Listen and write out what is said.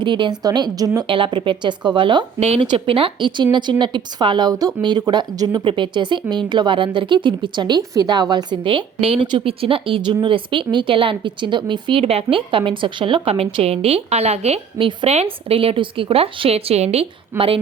ఇంగ్రీడియంట్స్తోనే జున్ను ఎలా ప్రిపేర్ చేసుకోవాలో. నేను చెప్పిన ఈ చిన్న చిన్న టిప్స్ ఫాలో అవుతూ మీరు కూడా జున్ను ప్రిపేర్ చేసి మీ ఇంట్లో వారందరికీ తినిపించండి, ఫిదా అవ్వాల్సిందే. నేను చూపించిన ఈ జున్ను రెసిపీ మీకు ఎలా అనిపించిందో మీ ఫీడ్బ్యాక్ని కమెంట్ సెక్షన్లో కమెంట్ చేయండి. అలాగే మీ ఫ్రెండ్స్, రిలేటివ్స్కి కూడా షేర్ చేయండి. మరిన్ని.